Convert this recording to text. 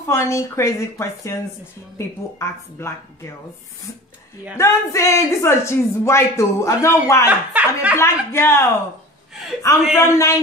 Funny, crazy questions people ask black girls. Yeah. Don't say this one she's white though. I'm not white. I'm a black girl. I'm from